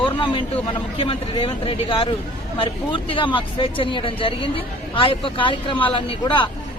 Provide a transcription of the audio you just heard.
Government మన ముఖ్యమంత్రి రేవంత్ రెడ్డి గారు మరి పూర్తిగా మాకు స్వేచ్ఛనీయడం జరిగింది. ఆ యొక్క కార్యక్రమాలన్నీ కూడా.